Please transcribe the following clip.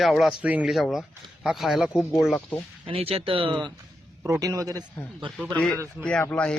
आवळा असतो, इंग्लिश आवळा, हा खायला खूप गोड लागतो. आणि याच्यात प्रोटीन वगैरे भरपूर प्रमाणात. ते आपला आहे.